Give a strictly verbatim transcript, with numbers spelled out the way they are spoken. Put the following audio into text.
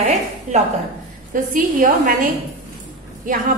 है लॉकर। तो सी here, मैंने यहाँ।